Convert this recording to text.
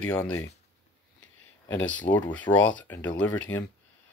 On thee. And his Lord was wroth, and delivered him.